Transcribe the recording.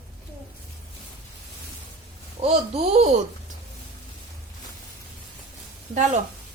ও দুধ ঢালো।